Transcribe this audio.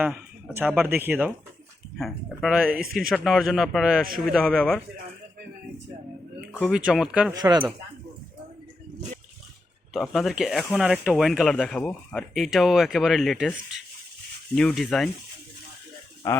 আচ্ছা, আবার দেখিয়ে দাও। হ্যাঁ, আপনারা স্ক্রিনশট নেওয়ার জন্য আপনারা সুবিধা হবে আবার। খুবই চমৎকার, সরা দাও। তো আপনাদেরকে এখন আর একটা ওয়াইন কালার দেখাবো, আর এটাও একেবারে latest new design.